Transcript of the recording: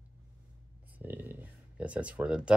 Let's see. I guess that's for the